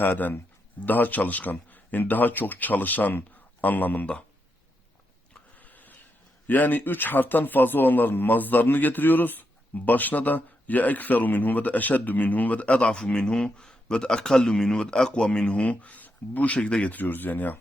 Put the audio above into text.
Daha çalışkan. Yani daha çok çalışan anlamında. Yani üç harften fazla olanların mazdarını getiriyoruz. Başına da ya ekferu minhu ve de eşeddu minhu ve de ed'afu minhu ve de akallu minhu ve de akva minhu bu şekilde getiriyoruz yani ya.